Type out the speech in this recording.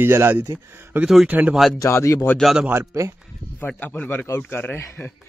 जला दी थी क्योंकि थोड़ी ठंड बहुत ज़्यादा है, बहुत ज़्यादा बाहर पे, बट अपन वर्कआउट कर रहे हैं।